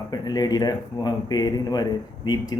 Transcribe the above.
ലേഡിയുടെ പേര് ഇങ്ങനെ ദീപ്തി.